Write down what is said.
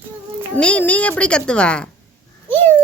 நீ எப்படி கத்துவ?